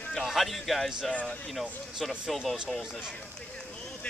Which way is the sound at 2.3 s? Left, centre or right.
Centre.